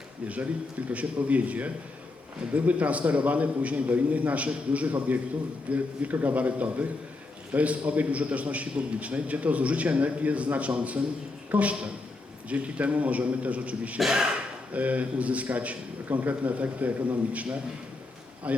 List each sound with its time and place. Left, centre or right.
0.9 s a man's voice: right